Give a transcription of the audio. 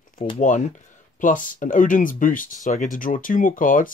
For 1, plus an Odin's Boost. So I get to draw 2 more cards.